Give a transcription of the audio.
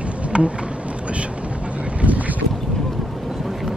よいしょ。